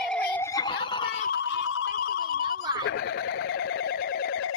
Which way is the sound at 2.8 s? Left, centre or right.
Left.